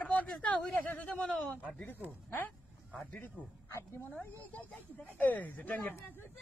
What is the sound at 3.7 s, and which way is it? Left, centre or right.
Speech, left.